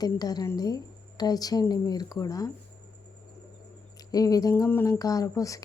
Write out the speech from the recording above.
తింటారండి. ట్రై చేయండి మీరు కూడా. ఈ విధంగా మనం కారపూస.